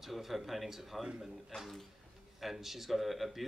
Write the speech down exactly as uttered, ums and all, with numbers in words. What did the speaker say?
Two of her paintings at home, and, and, and she's got a, a beautiful.